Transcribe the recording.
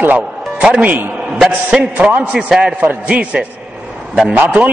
Love for me that Saint Francis had for Jesus, then not only.